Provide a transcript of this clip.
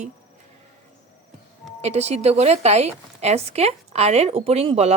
এটা সিদ্ধ করে, তাই এসকে আর এর উপরিং বলা।